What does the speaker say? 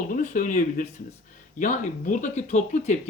Olduğunu söyleyebilirsiniz. Yani buradaki toplu tepki.